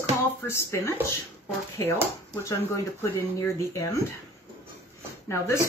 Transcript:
Call for spinach or kale, which I'm going to put in near the end. Now this